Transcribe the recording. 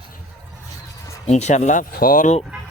ইনশাল্লাহ ফল।